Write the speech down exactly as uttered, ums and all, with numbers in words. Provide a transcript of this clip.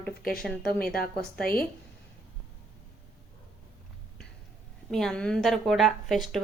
నోటిఫికేషన్తో మీ దాకా వస్తాయి. మీ అందరూ కూడా ఫెస్టివల్.